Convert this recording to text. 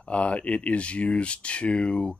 It is used to